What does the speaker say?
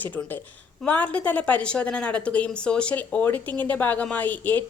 Ward തല പരിശോധന നടത്തുകയും സോഷ്യൽ ഓഡിറ്റിംഗിന്റെ ഭാഗമായി.